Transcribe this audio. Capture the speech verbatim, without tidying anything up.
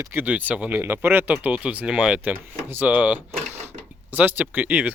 Відкидуються вони наперед, тобто тут знімаєте за застібки і.